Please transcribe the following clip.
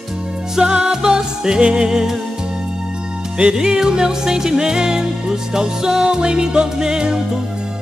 Só você feriu meus sentimentos, causou em mim tormento.